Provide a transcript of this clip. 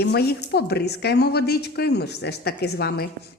Їх, побризкаємо водичкою. Ми ж все ж таки з вами.